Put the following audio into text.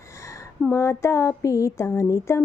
માતા પિતાની.